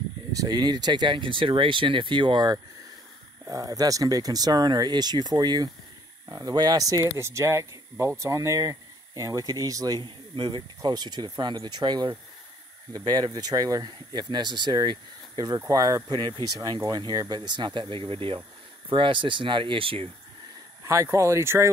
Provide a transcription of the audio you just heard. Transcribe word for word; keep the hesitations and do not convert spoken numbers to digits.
So you need to take that in consideration if you are, uh, if that's gonna be a concern or an issue for you. Uh, the way I see it, this jack bolts on there, and we could easily move it closer to the front of the trailer, the bed of the trailer, if necessary. It would require putting a piece of angle in here, but it's not that big of a deal. For us, this is not an issue. High quality trailer.